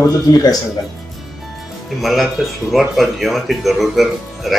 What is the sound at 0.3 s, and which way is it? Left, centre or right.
Speech, left.